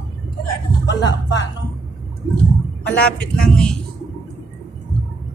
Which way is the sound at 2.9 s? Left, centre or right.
Centre.